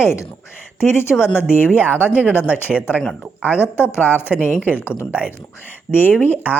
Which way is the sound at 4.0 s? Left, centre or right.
Left.